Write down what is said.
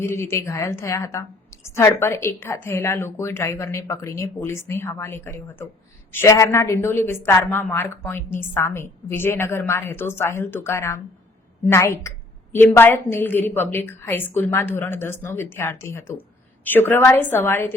રીતે ઘાયલ થયા હતા. સ્થળ પર એકઠા થયેલા લોકોએ ડ્રાઈવરને પકડીને પોલીસને હવાલે કર્યો હતો. શહેરના ડિંડોલી વિસ્તારમાં માર્ગ પોઈન્ટની સામે વિજયનગરમાં રહેતો સાહિલ તુકારામ નાઇક લિંબાયત નીલગિરી પબ્લિક હાઈસ્કૂલમાં ધોરણ 10નો વિદ્યાર્થી હતો. શુક્રવારે સવારે તે